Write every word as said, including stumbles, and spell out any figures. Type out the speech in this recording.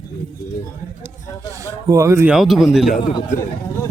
ಓ, ಹಾಗಾದ್ರೆ ಯಾವುದು ಬಂದಿಲ್ಲ?